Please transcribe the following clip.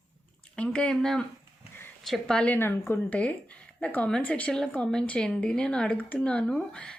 ఇంకా ఏమైనా చెప్పాలి అని అనుకుంటే నా కామెంట్ సెక్షన్లో కామెంట్ చేయండి. నేను అడుగుతున్నాను.